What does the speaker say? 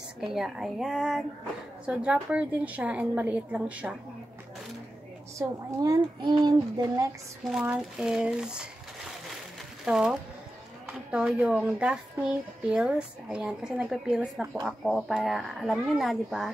Kaya, ayan. So, dropper din siya and maliit lang siya. So, ayan. And the next one is ito. Ito yung Daphne Pills. Ayan, kasi nagpa-pills na po ako para alam niyo na, di ba?